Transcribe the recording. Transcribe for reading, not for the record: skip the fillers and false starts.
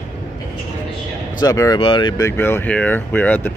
Enjoy the show. What's up, everybody? Big Bill here. We are at the